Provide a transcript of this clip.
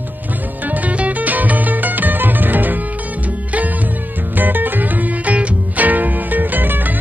(no speech)